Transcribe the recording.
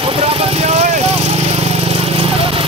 बराबर दिया।